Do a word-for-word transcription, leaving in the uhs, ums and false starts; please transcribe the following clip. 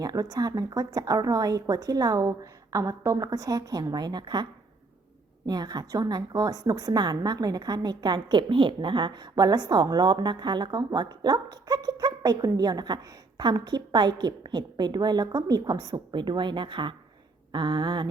รสชาติมันก็จะอร่อยกว่าที่เราเอามาต้มแล้วก็แช่แข็งไว้นะคะ เนี่ยค่ะ ช่วงนั้นก็สนุกสนานมากเลยนะคะ ในการเก็บเห็ดนะคะ วันละสองรอบนะคะ แล้วก็หัวเราะคิกคักคิกคักไปคนเดียวนะคะทำคลิปไปเก็บเห็ดไปด้วย แล้วก็มีความสุขไปด้วยนะคะ อ่า